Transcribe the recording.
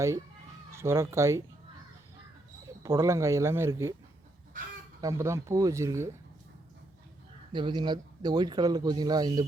சுரக்காய், புடலங்காய் எல்லாமே இருக்குது. நம்ம தான் பூ வச்சுருக்கு. இந்த பார்த்தீங்களா, இந்த ஒயிட் கலரில் இருக்குது பார்த்தீங்களா, இந்த.